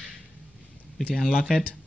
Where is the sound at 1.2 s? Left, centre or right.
Left.